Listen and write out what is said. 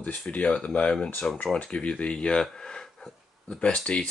This video at the moment, so I'm trying to give you the best detail.